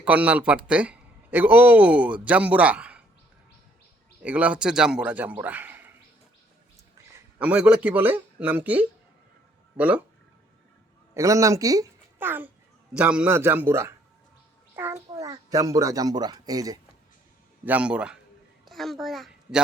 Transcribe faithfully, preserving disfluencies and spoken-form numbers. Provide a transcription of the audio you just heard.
কর্নাল পাড়তে। ও জাম্বুরা, এগুলা হচ্ছে জাম্বুরা, জাম্বুরা। আমার এগুলা কি বলে, নাম কি বলো? এগুলোর নাম কি? জাম না, জাম্বুরা, জাম্বুরা, জাম্বুরা। এই যে জাম্বুরা। জাম্বুরা।